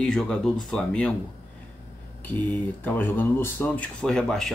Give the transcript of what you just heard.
Jogador do Flamengo, que estava jogando no Santos, que foi rebaixado.